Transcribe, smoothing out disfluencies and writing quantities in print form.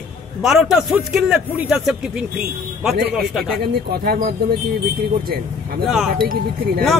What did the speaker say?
12টা সুচ কিনলে 20টা safety pin free, মাত্র 10 টাকা। এটাকে আপনি কথার মাধ্যমে কি বিক্রি করছেন? আপনার কথাতেই কি বিক্রি? না।